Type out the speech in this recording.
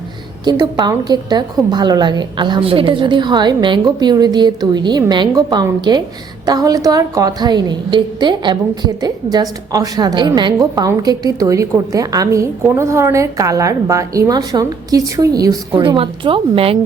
কিন্তু পাউন্ড কেকটা খুব ভালো লাগে আলহামদুলিল্লাহ। সেটা যদি হয় ম্যাঙ্গো পিউরি দিয়ে তৈরি mango pound cake, তাহলে তো আর কথাই নেই। দেখতে এবং খেতে জাস্ট অসাধারণ। এই ম্যাঙ্গো পাউন্ড কেকটি তৈরি করতে আমি কোনো ধরনের কালার বা ইমালশন কিছুই ইউজ করি, শুধুমাত্র ম্যাঙ্গো।